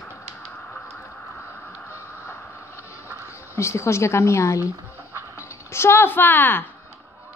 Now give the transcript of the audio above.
Δυστυχώς για καμία άλλη. Ψόφα!